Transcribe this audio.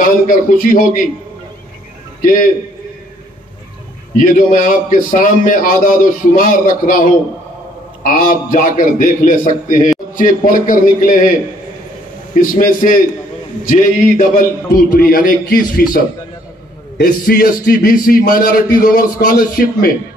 जानकर खुशी होगी कि ये जो मैं आपके सामने आदाद व शुमार रख रहा हूं, आप जाकर देख ले सकते हैं। बच्चे पढ़कर निकले हैं, इसमें से JEE 223 यानी 21%, SC ST BC minorities over scholarship में।